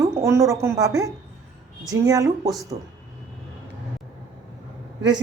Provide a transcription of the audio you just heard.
অন্যরকমভাবে ঝিঙে আলু পোস্ত।